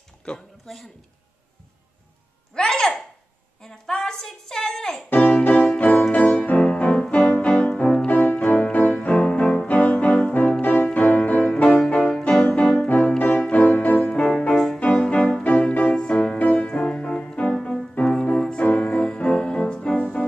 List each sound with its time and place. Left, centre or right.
0.3 s speech: centre
2.5 s a sound: centre
5.1 s music: left
6.7 s music: left
8.1 s music: left
10.6 s music: left; by 12.3 s centre
12.3 s music: left
14.0 s music: centre
14.8 s music: left
15.4 s music: left
16.6 s music: centre